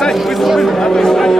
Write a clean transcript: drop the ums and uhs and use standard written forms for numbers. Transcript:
Быстро, быстро, на той стороне.